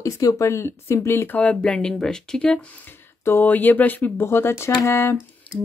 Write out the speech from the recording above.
इसके ऊपर सिंपली लिखा हुआ है ब्लेंडिंग ब्रश, ठीक है। तो ये ब्रश भी बहुत अच्छा है।